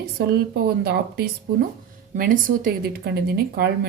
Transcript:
ಸ್ವಲ್ಪ ಒಂದು half tea spoon ಮೆಣಸು ತೆಗೆದಿಟ್ಕೊಂಡಿದ್ದೀನಿ, ಕಾಳು.